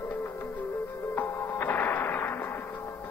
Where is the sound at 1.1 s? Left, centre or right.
Left.